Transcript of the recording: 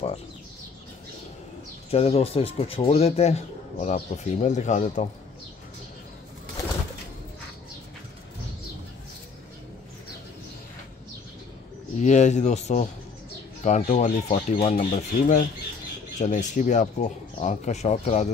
पर। चले दोस्तों इसको छोड़ देते हैं और आपको फीमेल दिखा देता हूँ। ये है जी दोस्तों कांटों वाली 41 नंबर फीमेल। चलें इसकी भी आपको आंख का शौक करा देता।